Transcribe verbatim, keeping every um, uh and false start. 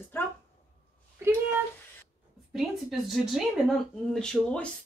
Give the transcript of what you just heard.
Сестра. Привет! В принципе, с Джи Джи именно началось.